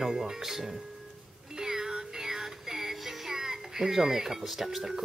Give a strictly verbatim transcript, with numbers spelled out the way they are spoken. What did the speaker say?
Walk soon. Meow, meow, said the cat. It was only a couple steps though.